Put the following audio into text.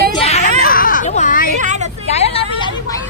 Đúng rồi. Trời đất ơi, bây giờ đi quay.